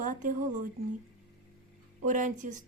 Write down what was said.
Спати голодні. Уранці.